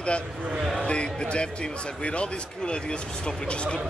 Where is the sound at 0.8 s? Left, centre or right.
Left.